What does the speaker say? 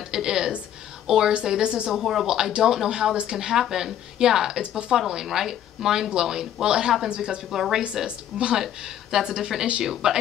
It is. Or say, this is so horrible, I don't know how this can happen. Yeah, it's befuddling, right? Mind-blowing. Well, it happens because people are racist, but that's a different issue. But I